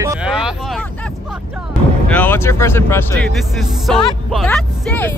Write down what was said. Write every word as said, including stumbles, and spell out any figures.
Yeah. That's fucked up. Yeah, what's your first impression? Dude, this is so that, fucked. That's sick.